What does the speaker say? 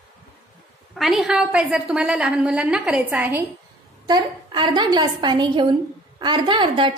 आणि हा उपाय जर तुम्हाला लहान मुलांना करायचा आहे तर अर्धा ग्लास पाणी घेऊन अर्धा अर्धा.